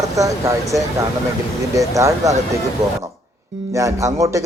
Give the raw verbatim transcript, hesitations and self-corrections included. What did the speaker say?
യഥാർത്ഥ കാഴ്ച കാണണമെങ്കിൽ ഇതിന്റെ താഴ്ഭാഗത്തേക്ക് പോകണം. ഞാൻ അങ്ങോട്ടേക്ക്.